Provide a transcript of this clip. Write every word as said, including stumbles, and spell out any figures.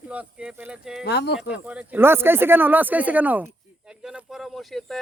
Loss খেয়ে ফেলেছে। Loss খাইছে কেন? লস খাইছে কেন? একজনের পরামর্শিতে।